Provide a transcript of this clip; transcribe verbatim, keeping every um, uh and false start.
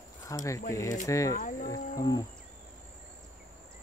A ver, que ese es como...